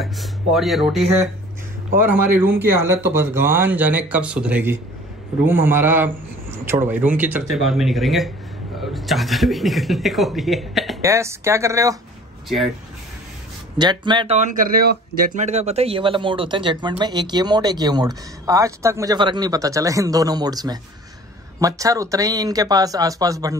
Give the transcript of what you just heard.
और ये रोटी है। और हमारे रूम की हालत तो भगवान जाने कब सुधरेगी। रूम हमारा छोड़ो भाई, रूम की चर्चा बाद में नहीं करेंगे। चादर भी निकलने को रही है। यस, क्या कर रहे हो? जेटमैट ऑन कर रहे हो? जेटमैट का पता है ये वाला मोड होता है जेटमैट में, एक ये मोड एक ये मोड। आज तक मुझे फर्क नहीं पता चला इन दोनों मोड्स में। मच्छर उतरे ही इनके पास आसपास।